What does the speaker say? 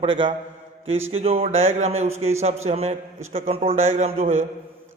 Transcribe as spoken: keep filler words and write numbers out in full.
पड़ेगा कि इसके जो डायग्राम है उसके हिसाब से हमें इसका कंट्रोल डायग्राम जो है।